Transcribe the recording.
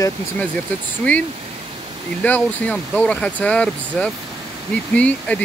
N tmazirt ad sswin, illa ɣur-sen yan ddawr axatar bzzaf, nitni ad.